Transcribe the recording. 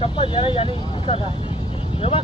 चप्पा यानी दिक्कत है।